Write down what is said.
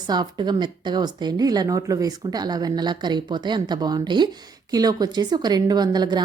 సాఫ్ట్గా మెత్తగా వస్తాయండి. ఇలా నోట్లో వేసుకుంటే అలా వెన్నలా కరిగిపోతాయి, అంత బాగుంటాయి. కిలోకి వచ్చేసి ఒక 200 గ్రాముల.